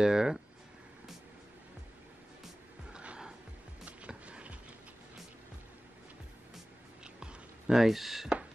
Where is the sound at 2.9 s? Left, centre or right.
Right.